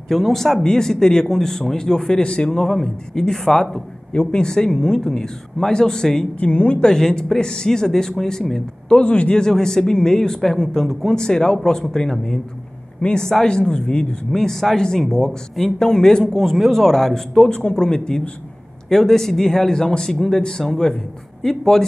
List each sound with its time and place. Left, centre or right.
0.1 s speech: centre
6.4 s speech: left
6.8 s speech: centre
9.0 s speech: left
9.4 s speech: centre
14.3 s speech: centre
16.3 s speech: centre
17.5 s a man's voice: left